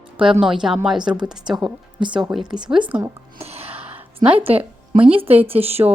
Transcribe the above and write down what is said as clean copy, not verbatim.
Певно, я маю зробити з цього всього якийсь висновок. Знаєте, мені здається, що